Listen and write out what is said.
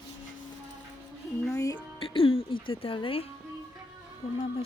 No i idę dalej, bo mamy